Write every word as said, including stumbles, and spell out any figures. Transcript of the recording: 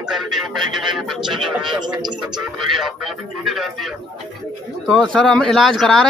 नहीं हो पाई कि भाई वो बच्चा जो है उसको उसको चोट लगी, आप लोगों ने क्यों नहीं ध्यान दिया? तो सर हम इलाज करा रहे।